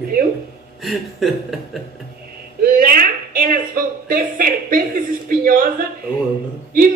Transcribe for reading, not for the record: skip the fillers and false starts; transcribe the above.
Viu? Lá elas vão ter serpentes espinhosas e